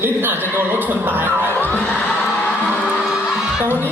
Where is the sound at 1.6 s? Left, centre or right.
Left.